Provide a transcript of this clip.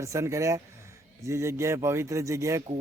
દર્શન કર્યા. જે જગ્યાએ પવિત્ર જગ્યાએ.